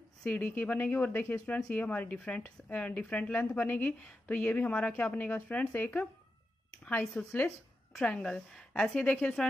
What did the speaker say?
CD की बनेगी। और देखिए स्टूडेंट्स ये हमारी different different length बनेगी, तो ये भी हमारा क्या बनेगा स्टूडेंट्स, एक आइसोसेलेस ट्रायंगल। ऐसे ही देखिए स्टूडेंट्स।